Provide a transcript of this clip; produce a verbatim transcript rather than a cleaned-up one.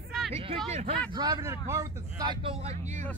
He could get hurt driving in a car with a psycho like you.